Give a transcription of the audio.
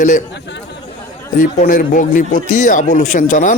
ছেলে। রিপনের ভগ্নিপতি আবুল হোসেন জানান,